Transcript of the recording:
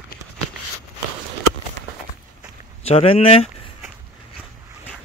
잘했네.